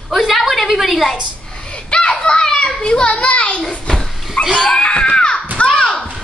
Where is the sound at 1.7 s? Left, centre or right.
Left.